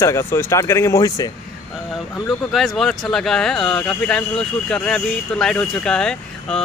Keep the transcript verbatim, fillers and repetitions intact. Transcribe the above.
लगा। So start करेंगे मोहित से। Uh, हम लोग को गाइस बहुत अच्छा लगा है। uh, काफ़ी टाइम से हम लोग शूट कर रहे हैं, अभी तो नाइट हो चुका है।